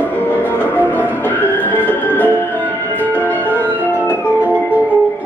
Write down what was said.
(no speech)